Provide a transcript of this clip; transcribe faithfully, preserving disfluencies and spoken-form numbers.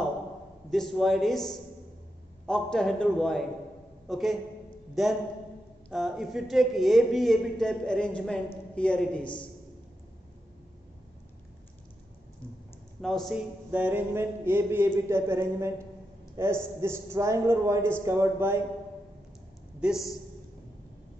This void is octahedral void. Okay, then uh, if you take A B A B type arrangement, here it is. Now see the arrangement, A B A B type arrangement. Yes, this triangular void is covered by this.